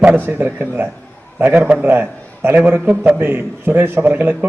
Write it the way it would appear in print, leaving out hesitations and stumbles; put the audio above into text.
ஏற்பாடு செய்திருக்கின்ற நகர்மன்ற தலைவருக்கும் தம்பி சுரேஷ் அவர்களுக்கும்.